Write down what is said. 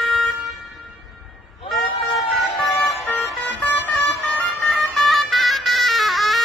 (no speech)